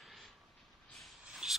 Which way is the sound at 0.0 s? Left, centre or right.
Centre.